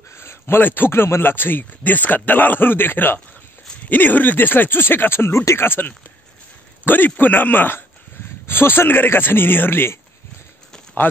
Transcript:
मलाई थुक्न मन लाग्छ यी देशका दलालहरू देखेर। यिनीहरूले देशलाई चुसेका छन्, लुटेका छन्, गरिबको नाममा शोषण गरेका छन् यिनीहरूले।